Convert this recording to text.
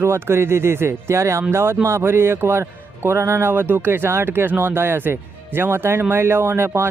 શરૂઆત કરી દીધી છે. ત્યારે અમદાવાદમાં ફરી એકવાર કોરોનાના વધુ કેસ 8 કેસ નોંધાયા છે, જેમાં 3 મહિલાઓ અને 5.